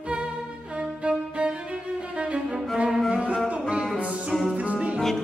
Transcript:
He lit the weed and soothed his need. It